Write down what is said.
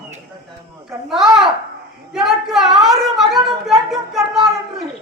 கண்ணா, எனக்கு 6 மகனும் வேண்டும் கண்ணா என்று.